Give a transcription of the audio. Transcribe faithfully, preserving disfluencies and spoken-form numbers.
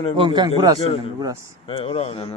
Oğlum kanka burası önemli, burası. He, orası önemli.